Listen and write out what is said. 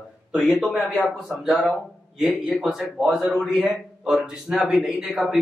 तो ये तो मैं अभी आपको समझा रहा हूँ, ये कॉन्सेप्ट बहुत जरूरी है और जिसने अभी नहीं देखा।